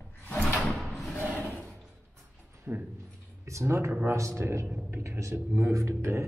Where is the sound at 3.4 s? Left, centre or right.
Right.